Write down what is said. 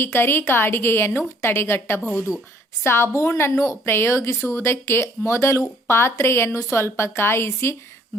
ಈ ಕರಿ ಕಾಡಿಗೆಯನ್ನು ತಡೆಗಟ್ಟಬಹುದು. ಸಾಬೂನನ್ನು ಪ್ರಯೋಗಿಸುವುದಕ್ಕೆ ಮೊದಲು ಪಾತ್ರೆಯನ್ನು ಸ್ವಲ್ಪ ಕಾಯಿಸಿ.